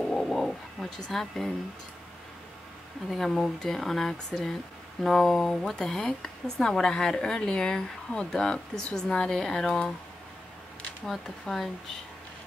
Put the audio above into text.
Whoa, whoa. What just happened? I think I moved it on accident. No, what the heck? That's not what I had earlier. Hold up. This was not it at all. What the fudge?